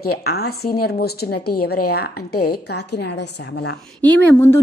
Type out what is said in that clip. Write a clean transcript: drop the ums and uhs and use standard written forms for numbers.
ఆ senior most నటి ఎవరయ్యా అంటే కాకినాడ శ్యామల. ఈమె ముందు.